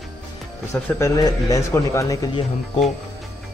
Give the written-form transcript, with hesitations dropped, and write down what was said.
तो सबसे पहले लेंस को निकालने के लिए हमको